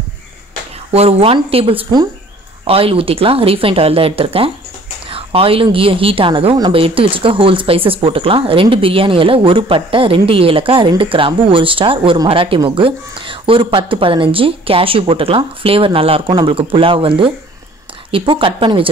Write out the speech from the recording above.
ஒரு 1 table spoon oil ஊற்றிக்கலாம். Refined oil தான் எடுத்திருக்கேன். ஆயிலும் கீயும் ஹீட் ஆனதும் நம்ம எடுத்து வச்சுருக்க ஹோல் ஸ்பைசஸ் போட்டுக்கலாம். 2 பிரியாணி இலை, ஒரு பட்டை, 2 ஏலக்காய், 2 கிராம்பு, 1 ஸ்டார், ஒரு மராட்டி மொக்கு, ஒரு 10-15 கேஷ்யூ போட்டுக்கலாம். ஃப்ளேவர் நல்லாயிருக்கும் நம்மளுக்கு புலாவ் வந்து. இப்போது கட் பண்ணி வச்சு.